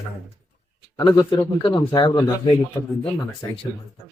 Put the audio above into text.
ನನಗೆ ಗೊತ್ತಿರೋ ಪ್ರಕಾರ ನಮ್ಮ ಸಾಹೇಬ್ರು ಒಂದು 15-20 ದಿನದಲ್ಲಿ ನನಗೆ ಸ್ಯಾಂಕ್ಷನ್ ಮಾಡ್ತಾರೆ.